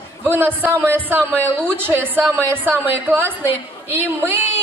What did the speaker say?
Вы у нас самые-самые лучшие, самые-самые классные. И мы.